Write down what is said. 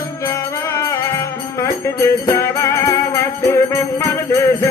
మట్టి చేసావా, మట్టి బొమ్మలు చేసావా.